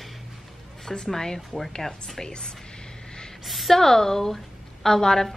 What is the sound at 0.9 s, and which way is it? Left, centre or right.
A woman's voice, centre.